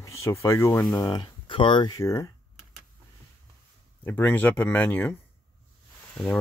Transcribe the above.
So if I go in the car here, it brings up a menu, and then